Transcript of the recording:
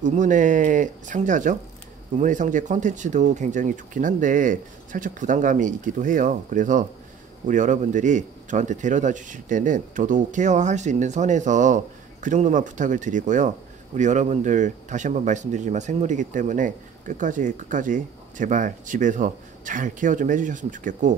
의문의 상자죠. 의문의 상자 컨텐츠도 굉장히 좋긴 한데 살짝 부담감이 있기도 해요. 그래서 우리 여러분들이 저한테 데려다 주실 때는 저도 케어할 수 있는 선에서 그 정도만 부탁을 드리고요. 우리 여러분들 다시 한번 말씀드리지만 생물이기 때문에 끝까지 끝까지 제발 집에서 잘 케어 좀 해주셨으면 좋겠고.